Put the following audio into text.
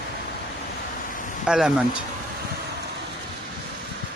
Element.